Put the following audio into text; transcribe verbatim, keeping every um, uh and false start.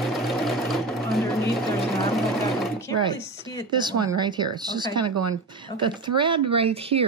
Underneath there's an armhole fabric. You can't Right. really see it. This one right here. It's just Okay. kind of going, Okay. The thread right here.